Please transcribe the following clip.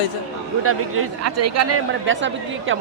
দুইটা বিক্রি হয়েছে। আচ্ছা, এখানে মানে বেচা বিক্রি কেমন?